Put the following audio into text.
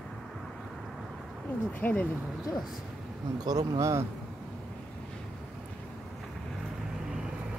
খেলে নিব বুঝছস? গরম না।